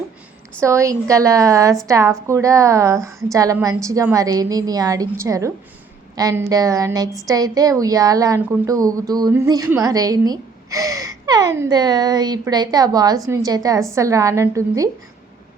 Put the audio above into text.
So ఇంకా అలా staff కూడా చాలా మంచిగా మా రేణిని ఆడించారు. అండ్ నెక్స్ట్ అయితే ఉయ్యాల అనుకుంటూ ఊగుతూ ఉంది మా రేణి. అండ్ ఇప్పుడైతే ఆ బాల్స్ నుంచి అయితే అస్సలు రానంటుంది.